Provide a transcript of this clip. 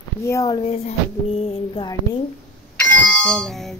He always help me in gardening as well as.